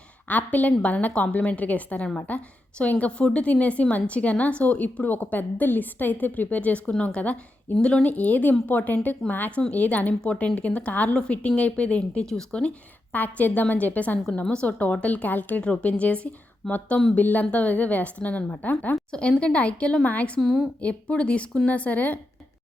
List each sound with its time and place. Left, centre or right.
0.3 s a woman's voice: left
12.2 s speech: centre
13.1 s a woman's voice: left
14.4 s speech: centre
14.7 s a woman's voice: left
19.1 s a woman's voice: centre
20.4 s a woman's voice: centre
20.8 s a woman's voice: left